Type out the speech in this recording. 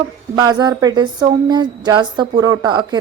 बाजारपेठेत सौम्य जास्त पुरवठा अखेर.